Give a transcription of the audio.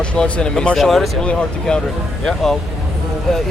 Martial arts enemies that were martial artists, yeah. really hard to counter. Yeah.